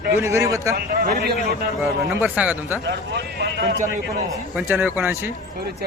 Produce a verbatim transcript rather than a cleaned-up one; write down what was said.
दोन्ही गरीब आहेत का? बरं बरं, नंबर सांगा तुमचा. पंच्याण्णव एकोणऐंशी. पंच्याण्णव एकोणऐंशी. चौवेचाळीस.